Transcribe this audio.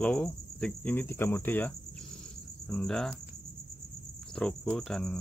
Low, ini 3 mode ya, rendah, strobo, dan